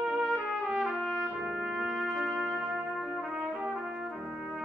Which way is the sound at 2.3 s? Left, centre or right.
Centre.